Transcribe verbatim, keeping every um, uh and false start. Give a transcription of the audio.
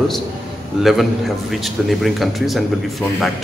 eleven have reached the neighboring countries and will be flown back.